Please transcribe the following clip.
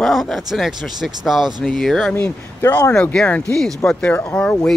Well, that's an extra $6,000 a year. I mean, there are no guarantees, but there are ways.